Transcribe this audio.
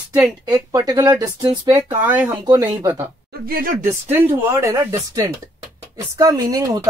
Distant, एक particular distance पे कहाँ है हमको नहीं पता। तो ये जो डिस्टेंट वर्ड है ना, डिस्टेंट, इसका मीनिंग होता